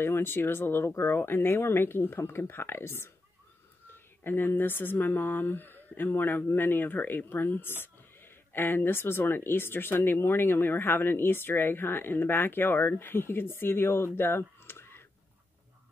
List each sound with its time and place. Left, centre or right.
0.0 s speech: left
4.2 s speech: left